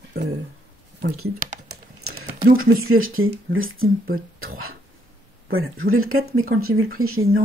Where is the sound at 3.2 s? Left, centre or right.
Right.